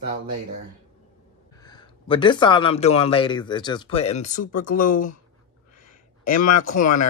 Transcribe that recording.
Out later. But this all I'm doing, ladies, is just putting super glue in my corner.